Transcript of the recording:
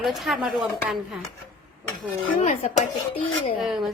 รสชาติมารวมกันค่ะ โอ้โห มันเหมือนสปาเกตตี้เลย เออมัน